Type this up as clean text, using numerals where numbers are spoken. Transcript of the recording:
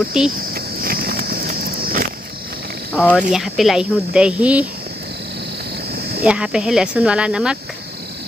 रोटी और यहाँ पे लाई हूँ दही, यहाँ पे है लहसुन वाला नमक।